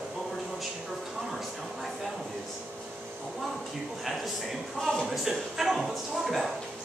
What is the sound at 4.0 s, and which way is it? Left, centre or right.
Speech, centre.